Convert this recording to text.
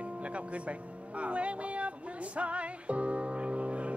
แล้วก็ขึ้นไป Wake me up inside.